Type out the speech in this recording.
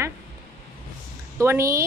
ตัวนี้